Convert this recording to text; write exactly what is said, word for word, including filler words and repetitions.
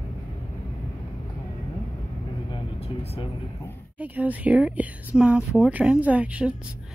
Alright, down to two seventy-four. Hey guys, here is my four transactions.